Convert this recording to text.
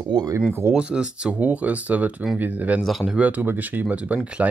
eben groß ist, zu hoch ist, da werden Sachen höher drüber geschrieben als über ein kleines.